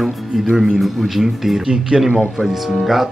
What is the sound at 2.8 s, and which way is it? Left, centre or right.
Speech, centre.